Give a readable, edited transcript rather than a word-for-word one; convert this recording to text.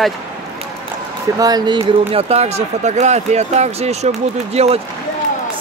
Финальные игры у меня также, фотографии я также еще буду делать.